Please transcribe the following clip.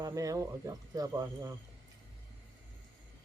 ว่าแมวออกจากเสื้อบ่อนว่า